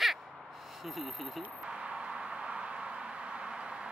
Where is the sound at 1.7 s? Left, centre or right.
Right.